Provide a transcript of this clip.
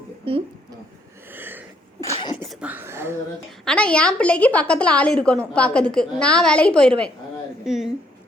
ம். ஆனால் என் பிள்ளைக்கு பக்கத்தில் ஆள் இருக்கணும் பார்க்கறதுக்கு. நான் வேலைக்கு போயிடுவேன். ம்.